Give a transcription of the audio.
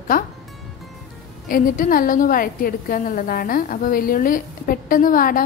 എന്നിട്ട് നല്ലൊന്ന് വഴറ്റിയെടുക്കുക എന്നുള്ളതാണ്. അപ്പോൾ വെല്ലുള്ളി പെട്ടെന്ന് വാടാൻ